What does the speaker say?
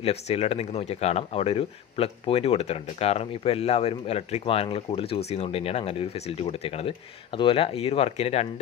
Left സൈഡിലായിട്ട് നിങ്ങൾക്ക് നോക്കിയാൽ കാണാം, അവിടെ ഒരു പ്ലഗ് പോയിന്റ് കൊടുത്തിട്ടുണ്ട്. കാരണം ഇപ്പോൾ എല്ലാവരും ഇലക്ട്രിക് വാഹനങ്ങൾ കൂടുതൽ ചൂസ് ചെയ്യുന്നതുകൊണ്ട് തന്നെയാണ് അങ്ങനെ ഒരു ഫെസിലിറ്റി കൊടുത്തേക്കുന്നത്. അതുപോലെ ഈ ഒരു വർക്കിന് രണ്ട്